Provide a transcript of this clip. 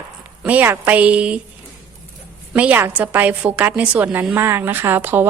ไม่อยากจะไปโฟกัสในส่วนนั้นมากนะคะ เพราะ